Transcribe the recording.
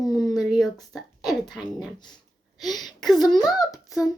Bunları yoksa? Evet annem. Kızım ne yaptın?